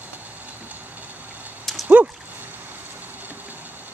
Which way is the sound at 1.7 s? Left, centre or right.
Centre.